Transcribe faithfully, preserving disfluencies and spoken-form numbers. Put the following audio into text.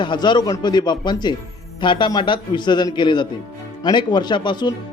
हजारो गणपती बाप्पांचे थाटामाटात विसर्जन केले जाते. अनेक वर्षापासून.